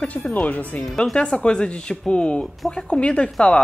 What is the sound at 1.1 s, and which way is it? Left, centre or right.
Speech, left.